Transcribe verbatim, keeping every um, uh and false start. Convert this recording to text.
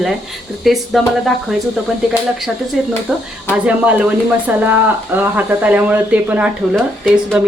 तर ते सुद्धा मला दाखवायचं होतं, पण ते काही लक्षातच येत नव्हतं. आज ह्या मालवणी मसाला अ, हातात आल्यामुळं ते पण आठवलं, ते सुद्धा मी.